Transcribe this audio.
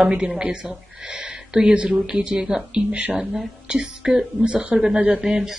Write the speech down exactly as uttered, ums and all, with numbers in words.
दिनों के हिसाब। तो ये ज़रूर कीजिएगा इंशाअल्लाह। जिसके मुसख्खर करना चाहते हैं।